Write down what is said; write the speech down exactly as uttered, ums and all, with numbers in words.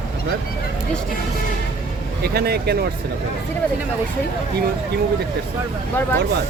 আপনার? বৃষ্টি, বৃষ্টি। এখানে কেন আসছেন আপনারা? সিনেমা দেখতে অবশ্যই। কি মু- কি মুভি দেখতে আসছেন? বরবাদ। বরবাদ।